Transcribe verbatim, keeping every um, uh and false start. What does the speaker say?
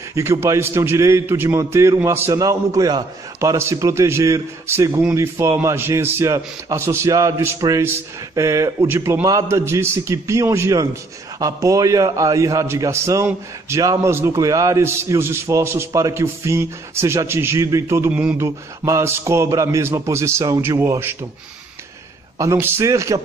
E que o país tem o direito de manter um arsenal nuclear para se proteger, segundo informa a agência Associated Press. É, o diplomata disse que Pyongyang apoia a erradicação de armas nucleares e os esforços para que o fim seja atingido em todo o mundo, mas cobra a mesma posição de Washington. A não ser que a